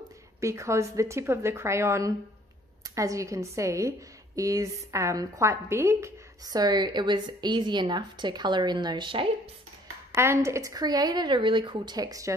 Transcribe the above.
because the tip of the crayon, as you can see, is quite big, so it was easy enough to color in those shapes. And it's created a really cool texture.